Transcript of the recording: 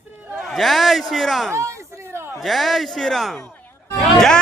Jai Sriram, Jai Sriram, Jai.